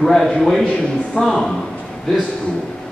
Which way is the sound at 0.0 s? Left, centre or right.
Centre.